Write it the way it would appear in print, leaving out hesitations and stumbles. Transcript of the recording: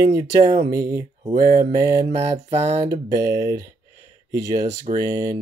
Can you tell me where a man might find a bed? He just grinned.